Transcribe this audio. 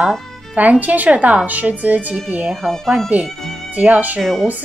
凡牵涉到师资级别和灌顶，只要是无私。